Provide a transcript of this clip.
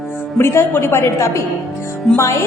মৃতার পরিবারের দাবি, মায়ের